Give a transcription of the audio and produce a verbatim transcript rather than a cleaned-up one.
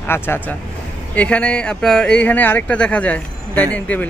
আচ্ছা আচ্ছা, এখানে আপনার এইখানে আরেকটা দেখা যায় ডাইনিং টেবিল।